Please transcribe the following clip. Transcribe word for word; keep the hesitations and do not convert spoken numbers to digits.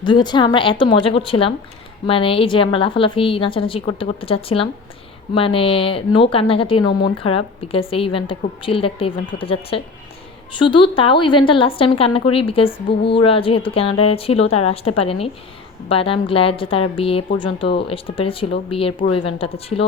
দুই হচ্ছে আমরা এত মজা করছিলাম, মানে এই যে আমরা লাফালাফি নাচানাচি করতে করতে যাচ্ছিলাম, মানে নো কান্নাকাটি, নো মন খারাপ, because এই ইভেন্টটা খুব চিল্ড একটা ইভেন্ট হতে যাচ্ছে। শুধু তাও ইভেন্টটা লাস্টে আমি কান্না করি, because বুবুরা যেহেতু কানাডায় ছিল, তারা আসতে পারেনি, but I am glad যে তারা বিয়ে পর্যন্ত আসতে পেরেছিল, বিয়ের পুরো ইভেন্টটাতে ছিল।